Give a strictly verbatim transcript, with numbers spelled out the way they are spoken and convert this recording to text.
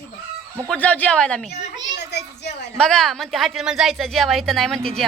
मग कुठं जाऊ जेवायला मी? बघा, म्हणते हॉटेल मध्ये जायचं जेवा, इथं नाही म्हणते जेवा.